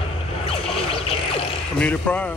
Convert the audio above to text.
Community pride.